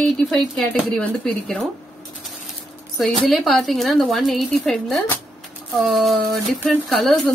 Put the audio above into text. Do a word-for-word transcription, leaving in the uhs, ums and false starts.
Eighty five category வந்து பிரிக்கிறோம். So இதுலேயே பார்த்தீங்கன்னா இந்த ஒன் எயிட்டி ஃபைவ்ல டிஃப்ரெண்ட் கலர்ஸ்.